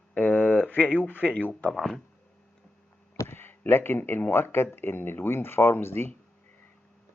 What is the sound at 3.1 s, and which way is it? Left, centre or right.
Speech, left.